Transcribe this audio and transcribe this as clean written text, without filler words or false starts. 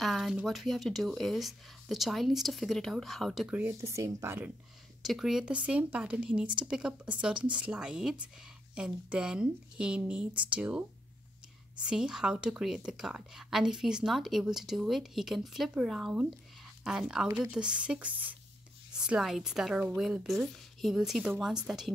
And what we have to do is the child needs to figure it out how to create the same pattern. To create the same pattern, he needs to pick up a certain slides and then he needs to see how to create the card. And if he's not able to do it, he can flip around, and out of the 6 slides that are available, he will see the ones that he